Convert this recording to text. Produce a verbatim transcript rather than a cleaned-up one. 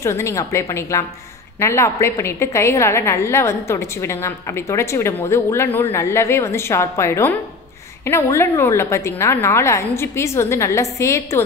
வந்து நீங்கள் அப்ளை பண்ணிக்கலாம். நல்லா அப்ளை பண்ணிவிட்டு கைகளால் நல்லா வந்து தொடச்சி விடுங்க. அப்படி தொடச்சி விடும் போது உள்ள நூல் நல்லாவே வந்து ஷார்ப்பாகிடும். ஏன்னா உள்ள நூலில் பார்த்திங்கன்னா நாலு அஞ்சு பீஸ் வந்து நல்லா சேர்த்து.